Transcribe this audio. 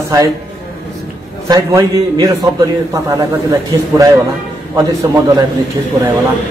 सायद मैले मेरो शब्दले तपाईँहरूलाई कतिलाई ठेस पुऱ्यायो होला, अध्यक्ष महोदयलाई पनि ठेस पुऱ्यायो होला।